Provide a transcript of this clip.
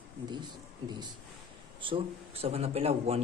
This. So सबभन्दा पहिला 1।